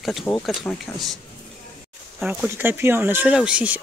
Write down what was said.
4,95 €. Alors côté tapis, on a ceux-là aussi.